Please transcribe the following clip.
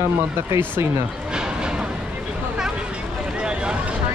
مەنتەقەی سینە.